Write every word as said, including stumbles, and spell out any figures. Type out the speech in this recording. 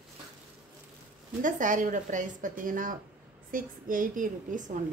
இந்த சாரியோட ப்ரைஸ் பார்த்தீங்கன்னா six eighty rupees only.